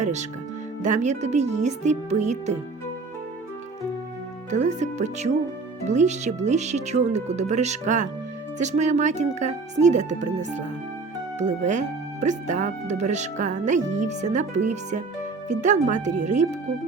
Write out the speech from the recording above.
Бережка, дам я тобі їсти й пити. Телесик почув: ближче, ближче, човнику, до бережка. Це ж моя матінка снідати принесла. Пливе, пристав до бережка, наївся, напився, віддав матері рибку.